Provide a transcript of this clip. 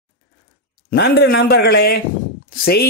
நன்று நண்பர்களே.